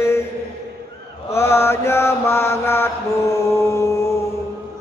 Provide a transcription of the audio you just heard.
Penyemangatmu.